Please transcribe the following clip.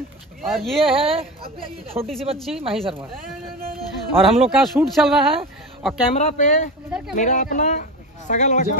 और ये है छोटी सी बच्ची माही शर्मा। और हम लोग का शूट चल रहा है और कैमरा पे मेरा अपना सगा लड़का।